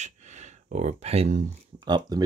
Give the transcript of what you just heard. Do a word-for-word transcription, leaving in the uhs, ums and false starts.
or a pen up the middle.